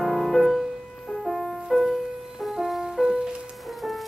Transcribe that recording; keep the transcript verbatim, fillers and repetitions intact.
(no speech)